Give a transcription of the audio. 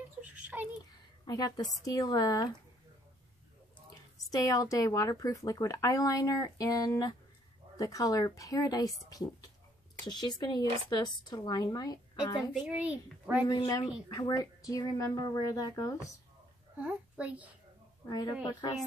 So shiny. I got the Stila Stay All Day Waterproof Liquid Eyeliner in the color Paradise Pink. So she's going to use this to line my eyes. It's a very reddish pink. Do you remember where that goes? Huh? Like right up across.